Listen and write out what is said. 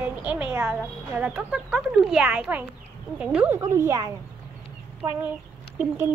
Em này là có cái đuôi dài các bạn. Em chẳng đứa thì có đuôi dài nè. Quăng chim.